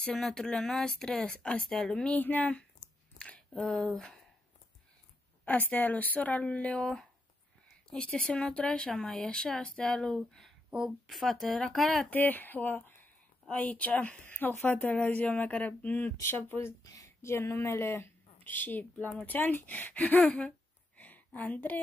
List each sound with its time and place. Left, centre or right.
0.0 s speech: centre
2.1 s speech: left; by 4.2 s centre
5.4 s speech: centre
12.1 s speech: left
16.8 s speech: left; by 20.5 s centre
21.0 s a sound: left